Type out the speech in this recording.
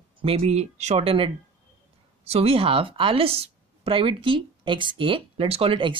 Maybe shorten it. So we have Alice private key XA, let's call it